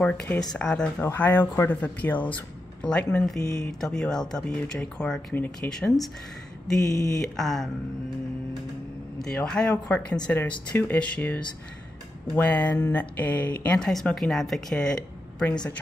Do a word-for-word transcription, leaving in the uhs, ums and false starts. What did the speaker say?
Case out of Ohio Court of Appeals, Lightman v. W L W J Core Communications. The, um, the Ohio court considers two issues when a anti-smoking advocate brings a